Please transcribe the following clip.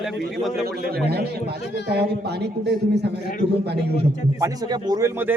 विहिरी बंद पडलेल्या आहेत. नाही, नाही, माझी तयारी. पाणी कुठे आहे तुम्ही सांगा की कुठून पाणी घेऊ शकतो? पाणी सगळ्या बोरवेलमध्ये.